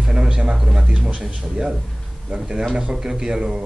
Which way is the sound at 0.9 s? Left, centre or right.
Right.